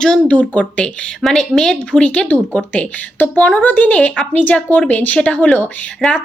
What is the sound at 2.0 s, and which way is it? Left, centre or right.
A woman's voice, left.